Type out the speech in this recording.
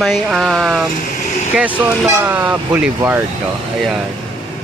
May Quezon Boulevard, no? Ayan.